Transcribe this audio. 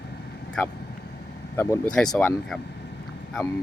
ครับ ตำบลอุทัยสวรรค์ครับ